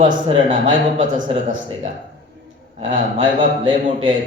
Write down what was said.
सरणा, मायबापाचा सरत असते का? हा, मायबाप लय मोठे आहेत.